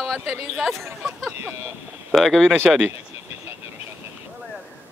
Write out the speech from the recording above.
Au aterizat. Stai că vine și Adi.